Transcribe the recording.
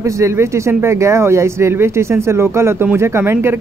इस railway station पे गए हो या इस रेलवे स्टेशन से लोकल हो तो मुझे कमेंट करके।